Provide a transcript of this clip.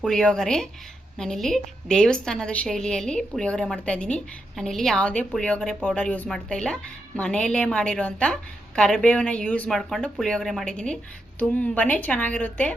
ಪುಳಿಯೋಗರೆ. ನಾನಿಲ್ಲಿ ದೇವಸ್ಥಾನದ ಶೈಲಿಯಲ್ಲಿ ಪುಳಿಯೋಗರೆ ಮಾಡ್ತಾಯಿದ್ದೀನಿ. ನಾನಿಲ್ಲಿ ಯಾವುದೇ ಪುಳಿಯೋಗರೆ ಪೌಡರ್ ಯೂಸ್ ಮಾಡ್ತಾಯಿಲ್ಲ. ಮನೆಯಲ್ಲೇ ಮಾಡಿರುವಂಥ ಕರಿಬೇವನ್ನ ಯೂಸ್ ಮಾಡಿಕೊಂಡು ಪುಳಿಯೋಗರೆ ಮಾಡಿದ್ದೀನಿ. ತುಂಬಾ ಚೆನ್ನಾಗಿರುತ್ತೆ.